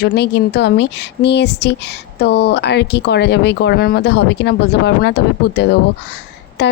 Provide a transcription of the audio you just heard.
জন্যেই কিন্তু আমি নিয়ে এসেছি। তো আর কি করা যাবে, এই গরমের মধ্যে হবে কি না বলতে পারবো না, তবে পুঁতে দেবো।